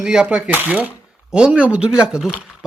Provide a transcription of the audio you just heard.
Yaprak yapıyor. Olmuyor mu? Dur bir dakika dur.